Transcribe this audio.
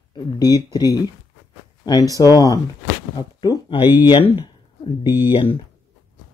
D3 and so on up to In Dn.